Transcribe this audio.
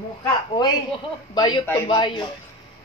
Mukha, oy. Bayot to bayot.